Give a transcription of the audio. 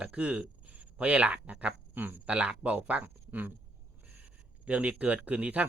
ก็คือพ่อใหญ่หลาดนะครับ ตลาดเว้าฟัง เรื่องนี้เกิดขึ้นที่ทาง